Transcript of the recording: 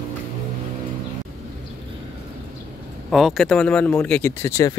Oke teman-teman, mungkin kayak gitu saja.